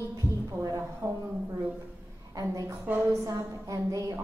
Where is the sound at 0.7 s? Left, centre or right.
Right.